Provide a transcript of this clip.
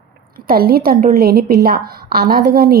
తల్లి తండ్రులు లేని పిల్ల, అనాథగా నీ.